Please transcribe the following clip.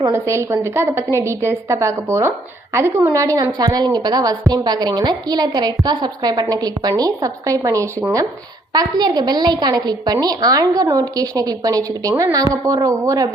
ஒன்று சேலுக்கு வந்திருக்கு. அதை பற்றின டீட்டெயில்ஸ் தான் பார்க்க போகிறோம். அதுக்கு முன்னாடி நம்ம சேனல் நீங்கள் இப்போ தான் ஃபஸ்ட் டைம் பார்க்குறீங்கன்னா கீழே இருக்க red colour subscribe பட்டனை கிளிக் பண்ணி சப்ஸ்கிரைப் பண்ணி வச்சுக்கோங்க. பக்கத்தில் இருக்க பெல் ஐக்கானை கிளிக் பண்ணி ஆல்ங்கிற நோட்டிஃபிகேஷனை கிளிக் பண்ணி வச்சுக்கிட்டிங்கன்னா நாங்கள் போடுற ஒவ்வொரு